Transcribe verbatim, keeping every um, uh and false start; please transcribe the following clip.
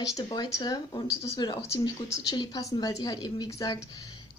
Leichte Beute und das würde auch ziemlich gut zu Chili passen, weil sie halt eben, wie gesagt,